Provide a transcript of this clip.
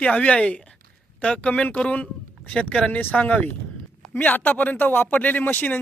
हवी आहे तर कमेंट करून शेतकऱ्यांनी सांगावी. मी आतापर्यंत वापरलेली मशीन.